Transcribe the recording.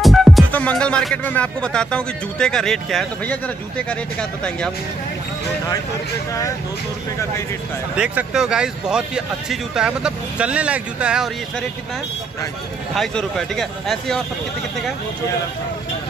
दोस्तों मंगल मार्केट में मैं आपको बताता हूँ कि जूते का रेट क्या है। तो भैया जरा जूते का रेट क्या बताएंगे आप? 250 रुपये का है, 200 रुपये का कई रेट का है। देख सकते हो गाइस, बहुत ही अच्छी जूता है, मतलब चलने लायक जूता है। और ये इसका रेट कितना है? 250 रुपये, ठीक है। ऐसे और सब कितने कितने का है?